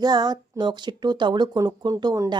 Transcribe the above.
నూక చుట్టూ తవుడు కొనుక్కుంటూ ఉండాలి.